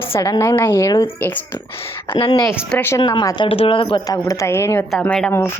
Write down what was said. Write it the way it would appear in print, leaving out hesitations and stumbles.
ಸಡನ್ನಾಗಿ ನಾ ಹೇಳೋದು ನನ್ನ ಎಕ್ಸ್ಪ್ರೆಷನ್ ನಾ ಮಾತಾಡೋದ್ರೊಳಗೆ ಗೊತ್ತಾಗ್ಬಿಡ್ತಾ, ಏನು ಇವತ್ತು ಮೇಡಮ್.